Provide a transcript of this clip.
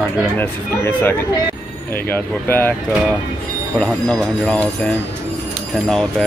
100 in this. Just give me a second. Hey guys, we're back. Put another $100 in. $10 bet.